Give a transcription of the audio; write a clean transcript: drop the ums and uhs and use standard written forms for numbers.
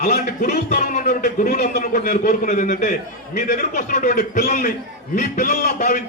అలాంటి గురువు స్థానంలో ఉన్నటువంటి గురువులందరినీ కూడా నేను కోరుకునేది ఏంటంటే, మీ దగ్గరకు వస్తున్నటువంటి పిల్లల్ని మీ పిల్లల్లా భావించి.